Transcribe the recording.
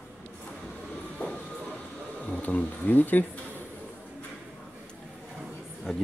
Вот он, двигатель.